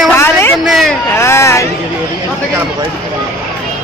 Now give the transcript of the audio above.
তাহলে? হ্যাঁ।